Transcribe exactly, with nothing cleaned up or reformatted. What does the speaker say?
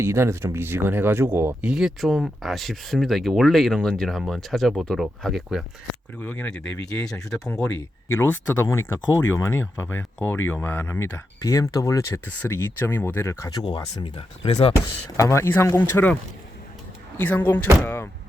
이 단에서 좀 미지근해가지고 이게 좀 아쉽습니다. 이게 원래 이런 건지는 한번 찾아보도록 하겠고요. 그리고 여기는 이제 내비게이션 휴대폰 고리. 이 로드스터다 보니까 거울이 요만해요. 봐봐요. 거울이 요만합니다. BMW 제트 쓰리 이 점 이 모델을 가지고 왔습니다. 그래서 아마 이삼공처럼 이삼공처럼.